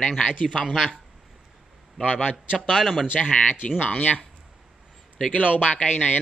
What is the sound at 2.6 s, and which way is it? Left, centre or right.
Speech, centre.